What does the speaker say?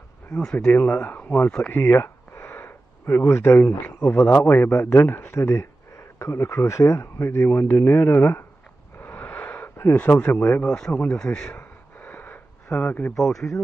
I must be doing like one foot here, but it goes down over that way a bit down, instead of cutting across there. Might do one down there, don't I? There's something with it, but I still wonder if ever going to bolt.